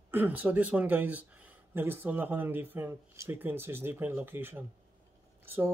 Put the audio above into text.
So this one guys, nag-install na ako ng different frequencies, different location. So